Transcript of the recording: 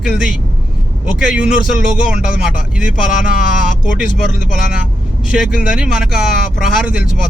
ఒకే universal logo ఉంటుంది అన్నమాట. ఇది పలానా కోటీశ్వరులది, పలానా షేకులదని మనకు ఆ ప్రహారం తెలిసిపోద్ది.